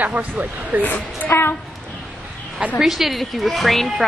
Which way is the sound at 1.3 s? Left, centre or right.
Left.